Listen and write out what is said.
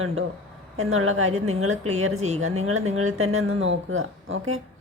എന്നുള്ള കാര്യം നിങ്ങൾ ക്ലിയർ ചെയ്യുക. നിങ്ങൾ നിങ്ങളിൽ തന്നെ ഒന്ന് നോക്കുക. ഓക്കെ.